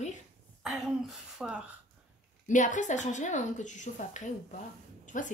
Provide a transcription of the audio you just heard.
Allons voir. Mais après, ça change rien, hein, que tu chauffes après ou pas. Tu vois, c'est.